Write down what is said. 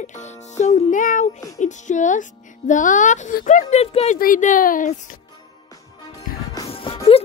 So now it's just the Christmas craziness.